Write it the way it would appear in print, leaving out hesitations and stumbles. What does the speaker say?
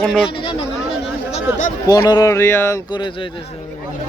15 Real করে চাইতেছে।